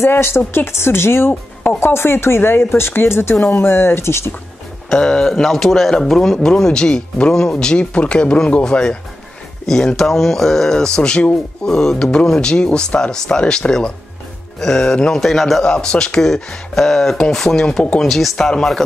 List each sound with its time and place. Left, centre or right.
0.0 s speech: left
4.8 s speech: centre
11.0 s speech: left
15.2 s speech: centre
15.6 s speech: centre